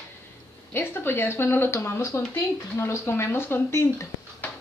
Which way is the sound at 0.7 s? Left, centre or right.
Left.